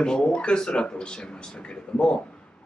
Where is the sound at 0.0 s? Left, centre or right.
Left.